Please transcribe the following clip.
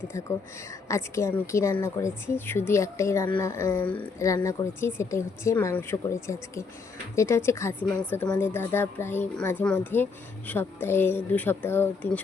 থাকো। আজকে আমি কি রান্না করেছি? শুধু একটাই রান্না রান্না করেছি, সেটাই হচ্ছে মাংস করেছি আজকে। যেটা হচ্ছে খাসি মাংস। তোমাদের দাদা প্রায় মাঝে মধ্যে সপ্তাহে 2 সপ্তাহ 3।